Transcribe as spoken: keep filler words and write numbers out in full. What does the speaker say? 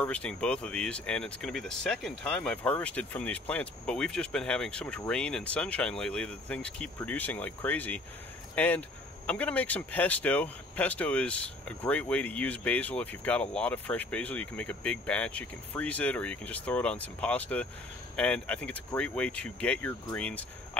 Harvesting both of these, and it's gonna be the second time I've harvested from these plants, but we've just been having so much rain and sunshine lately that things keep producing like crazy. And I'm gonna make some pesto. Pesto is a great way to use basil. If you've got a lot of fresh basil, you can make a big batch, you can freeze it, or you can just throw it on some pasta. And I think it's a great way to get your greens.